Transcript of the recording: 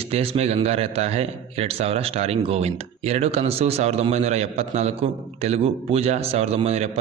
Is Desh Mein Ganga Rehta Hai 2000, starring Govind. ಎರಡು ಕನಸು 1974, ತೆಲುಗು. ಪೂಜಾ 1970.